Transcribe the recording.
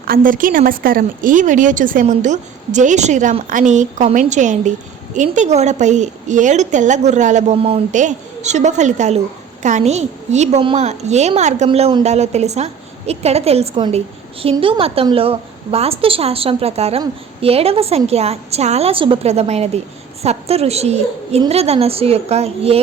అందరికీ నమస్కారం. ఈ వీడియో చూసే ముందు జై శ్రీరామ్ అని కామెంట్ చేయండి. ఇంటి గోడపై 7 తెల్ల గుర్రాల బొమ్మ ఉంటే శుభ ఫలితాలు. కానీ ఈ బొమ్మ ఏ మార్గంలో ఉండాలో తెలుసా? ఇక్కడ తెలుసుకోండి. హిందూ మతంలో వాస్తుశాస్త్రం ప్రకారం 7వ సంఖ్య చాలా శుభప్రదమైనది. సప్త ఋషి ఇంద్రధనస్సు యొక్క